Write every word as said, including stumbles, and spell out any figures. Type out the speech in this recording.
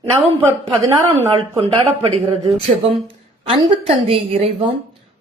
November பதினாறாம் நாள் கொண்டாடப்படுகிறது. ஜெபம். அன்பு தந்தை இறைவா.